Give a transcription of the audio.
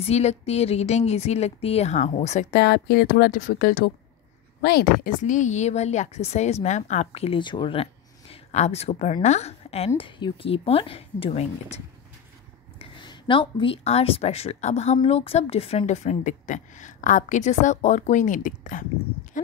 Easy लगती है, reading easy लगती है, हाँ हो सकता है आपके लिए थोड़ा डिफ़िकल्ट हो, राइट। इसलिए ये वाली एक्सरसाइज मैम आपके लिए छोड़ रहे हैं, आप इसको पढ़ना and you keep on doing it. Now we are special. अब हम लोग सब डिफरेंट डिफरेंट दिखते हैं, आपके जैसा और कोई नहीं दिखता है।